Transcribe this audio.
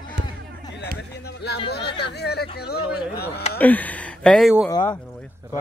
La mona también le quedó. Ey, ah.